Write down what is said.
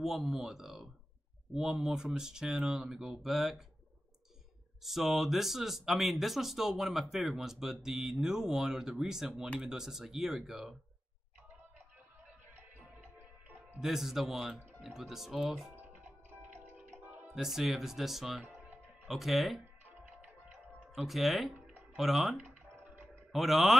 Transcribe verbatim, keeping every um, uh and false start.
One more though. One more from his channel. Let me go back. So this is, I mean, this one's still one of my favorite ones, but the new one or the recent one, even though it's a year ago, this is the one. Let me put this off. Let's see if it's this one. Okay. Okay. Hold on. Hold on.